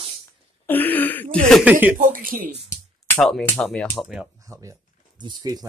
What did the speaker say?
Get the Poke King. Help me, help me up, help me up, help me up. You squeeze my.